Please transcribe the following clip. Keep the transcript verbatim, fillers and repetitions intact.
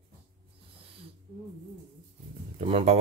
Cuman papa.